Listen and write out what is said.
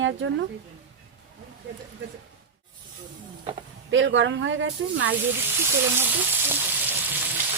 নেওয়ার জন্য। তেল গরম হয়ে গেছে, মাছ দিয়ে দিচ্ছি তেলের মধ্যে।